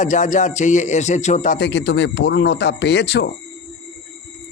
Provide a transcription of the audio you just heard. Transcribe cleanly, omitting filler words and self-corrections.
যা যা চেয়ে এসেছো তাতে কি তুমি পূর্ণতা পেয়েছো?